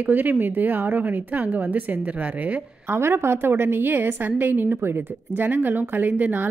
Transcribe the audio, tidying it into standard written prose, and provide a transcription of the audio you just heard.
குதிரை மீது ஆரோகணித்து அங்கே வந்து சேர்ந்துடுறாரு. அவரை பார்த்த உடனேயே சண்டை நின்று போயிடுது. ஜனங்களும் கலைந்து.